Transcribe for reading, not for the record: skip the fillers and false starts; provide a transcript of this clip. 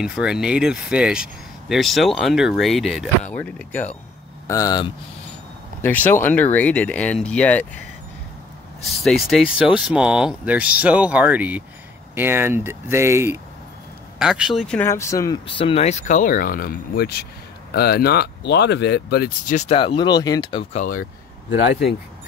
For a native fish, they're so underrated. Where did it go? They're so underrated, and yet they stay so small, they're so hardy, and they actually can have some nice color on them, which not a lot of it, but it's just that little hint of color that I think